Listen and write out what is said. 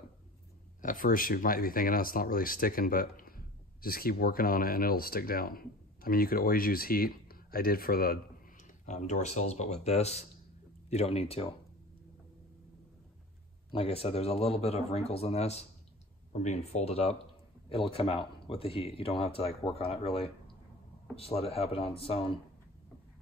At first you might be thinking, oh, it's not really sticking, but just keep working on it and it'll stick down. I mean, you could always use heat. I did for the door sills, but with this, you don't need to. Like I said, there's a little bit of wrinkles in this from being folded up. It'll come out with the heat. You don't have to like work on it really. Just let it happen on its own.